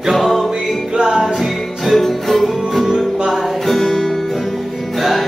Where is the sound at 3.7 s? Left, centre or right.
Centre.